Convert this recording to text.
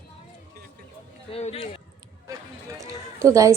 তো গাইস।